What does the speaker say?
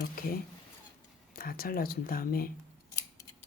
이렇게 다 잘라준 다음에.